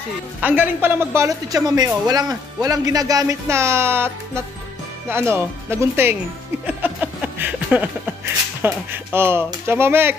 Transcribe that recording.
Ang galing pala magbalot ni Chamame, oh. Walang ginagamit na ano, na gunting. Oh, Chamame.